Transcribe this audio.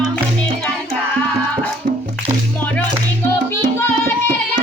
মনের গান গাও। মরমী গোপী গণের।